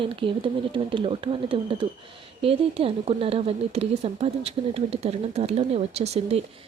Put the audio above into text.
ఏ విధమైనటువంటి లోటు అనేది ఉండదు. ఏదైతే అనుకున్నారో అవన్నీ తిరిగి సంపాదించుకునేటువంటి తరుణం త్వరలోనే వచ్చేసింది.